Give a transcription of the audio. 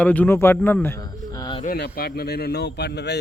તારો જૂનો પાર્ટનર ને? હા, રો ને પાર્ટનર, એનો નવો પાર્ટનર.